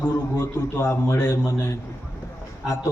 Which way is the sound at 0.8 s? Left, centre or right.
Left.